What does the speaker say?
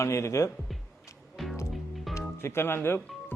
இருக்கு. சிக்கன் வந்து.